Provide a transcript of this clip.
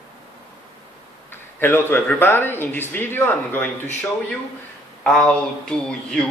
Hello to everybody. In this video I'm going to show you how to